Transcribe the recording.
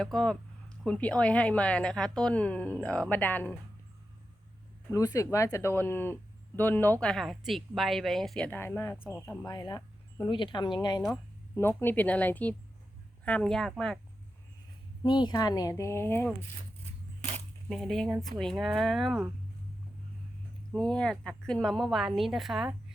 แล้วก็คุณพี่อ้อยให้มานะคะ ต้น มะดัน รู้สึกว่าจะโดนนกอะค่ะจิกใบไปเสียดายมากสองสามใบแล้วไม่รู้จะทำยังไงเนาะนกนี่เป็นอะไรที่ ห้ามยากมาก นี่ค่ะแหนแดง แหนแดงอันสวยงาม เนี่ยตักขึ้นมาเมื่อวานนี้นะคะ